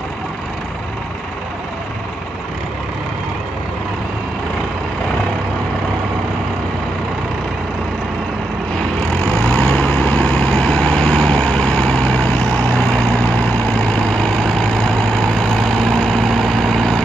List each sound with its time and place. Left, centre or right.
9.2 s vehicle: centre